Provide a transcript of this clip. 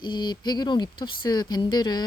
이 백일홍 립톱스 밴드를